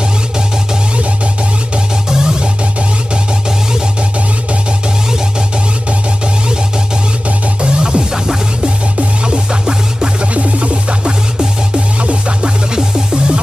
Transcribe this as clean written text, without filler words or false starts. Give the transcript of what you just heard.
(no speech)